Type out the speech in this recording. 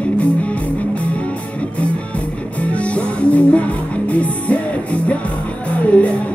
Жанна из всех королев.